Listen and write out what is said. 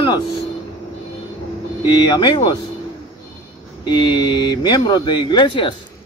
Hermanos y amigos y miembros de iglesias.